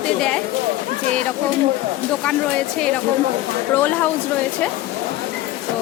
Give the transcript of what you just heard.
দেয় যে এরকম দোকান রয়েছে, এরকম রোল হাউস রয়েছে। তো।